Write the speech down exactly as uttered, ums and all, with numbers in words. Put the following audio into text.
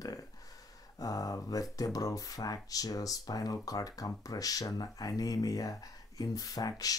uh, vertebral fracture, spinal cord compression, anemia, infection.